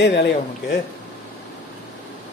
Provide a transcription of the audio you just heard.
வேலையா உனக்கு?